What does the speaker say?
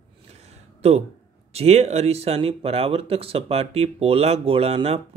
તો જે અરીસાની પરાવર્તક સપાટી પોલા ગોળાના